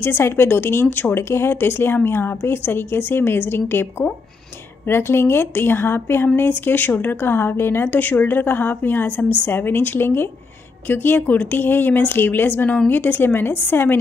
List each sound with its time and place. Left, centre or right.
0.0 s a woman's voice: left